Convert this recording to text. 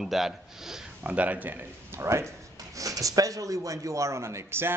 That identity, all right? Especially when you are on an exam.